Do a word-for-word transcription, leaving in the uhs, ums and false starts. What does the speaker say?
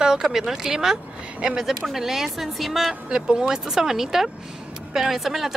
Estado cambiando el clima. En vez de ponerle eso encima, le pongo esta sabanita. Pero esa me la